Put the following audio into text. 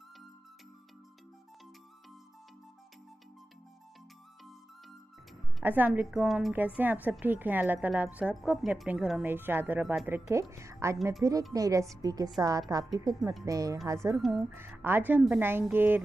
अस्सलाम वालेकुम, कैसे हैं आप सब? ठीक हैं? अल्लाह ताला आप सबको अपने अपने घरों में शाद और आबाद रखे। आज मैं फिर एक नई रेसिपी के साथ आपकी खिदमत में हाज़िर हूँ। आज हम बनाएंगे।